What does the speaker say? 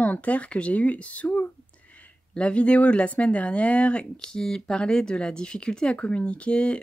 Commentaire que j'ai eu sous la vidéo de la semaine dernière qui parlait de la difficulté à communiquer.